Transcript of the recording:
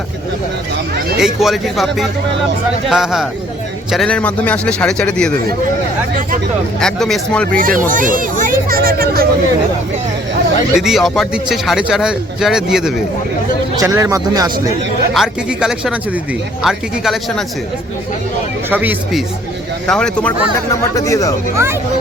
এই কোয়ালিটির পাপ্পি। হ্যাঁ, চ্যানেলের মাধ্যমে আসলে 4.5-এ দিয়ে দেবে, একদম স্মল ব্রিডের মধ্যে। দিদি অফার দিচ্ছে, 4,500-এ দিয়ে দেবে চ্যানেলের মাধ্যমে আসলে। আর কি কি কালেকশন আছে দিদি? আর কি কি কালেকশন আছে? সবই স্পিস। তাহলে তোমার কন্ট্যাক্ট নাম্বারটা দিয়ে দাও।